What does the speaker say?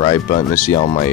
Right button to see all my